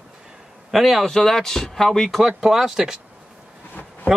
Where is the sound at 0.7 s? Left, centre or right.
Centre.